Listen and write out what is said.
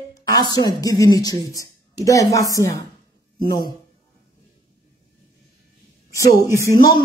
house rent give illiterate? You don't ever see am? No. So if you no.